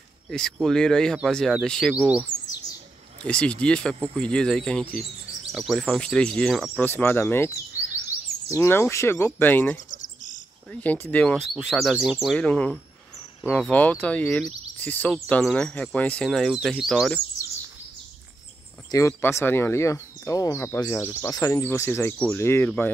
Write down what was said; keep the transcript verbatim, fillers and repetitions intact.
Esse coleiro aí, rapaziada, chegou esses dias, faz poucos dias aí que a gente tá com ele, faz uns três dias aproximadamente. Não chegou bem, né? A gente deu umas puxadazinhas com ele, um, uma volta e ele se soltando, né? Reconhecendo aí o território. Tem outro passarinho ali, ó. Então, rapaziada, passarinho de vocês aí, coleiro, baiano.